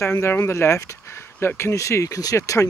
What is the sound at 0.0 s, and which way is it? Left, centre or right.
Speech, left.